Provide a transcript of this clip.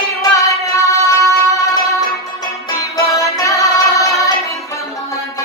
دیوانه. دیوانه.